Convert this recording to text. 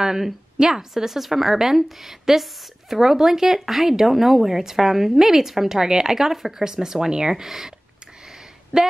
Yeah, so this is from Urban. This throw blanket, I don't know where it's from. Maybe it's from Target. I got it for Christmas one year. Then